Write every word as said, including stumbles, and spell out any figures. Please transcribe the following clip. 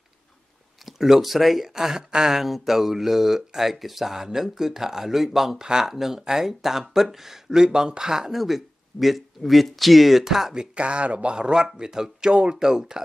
លោកស្រីអះអាងទៅលើឯកសារហ្នឹងគឺថាអាលុយបង់ផាកនឹងឯងតាមពិតលុយបង់ផាកហ្នឹងវាវាវាជាថវិការបស់រដ្ឋវាត្រូវចូលទៅថ។